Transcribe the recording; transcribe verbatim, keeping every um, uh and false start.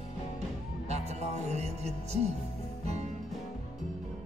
Not the longer in your teeth.